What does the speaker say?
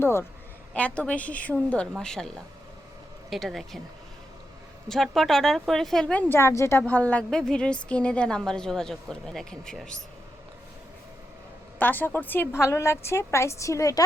এত বেশি সুন্দর মাশাআল্লাহ। এটা দেখেন, ঝটপট অর্ডার করে ফেলবেন, যার যেটা ভাল লাগবে ভিডিওর স্ক্রিনে দেওয়া নাম্বারে যোগাযোগ করবেন। দেখেন ভিউয়ার্স, তো আশা করছি ভালো লাগছে। প্রাইস ছিল এটা।